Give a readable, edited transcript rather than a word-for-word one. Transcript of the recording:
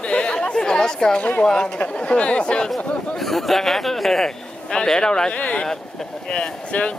Alaska mới qua. Sơn. Sơn hả? Ông để đâu rồi? Sơn.